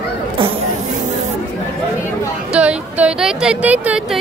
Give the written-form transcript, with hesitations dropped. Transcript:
Doei, doei, doei, doei, doei, doei.